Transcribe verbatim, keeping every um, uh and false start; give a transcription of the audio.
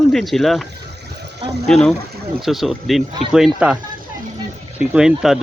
Din sila. You know, nagsusuot din. fifty. fifty.